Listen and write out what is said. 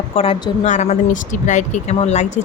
করার জন্য। আর আমাদের মিষ্টি ব্রাইডকে কেমন লাগছে।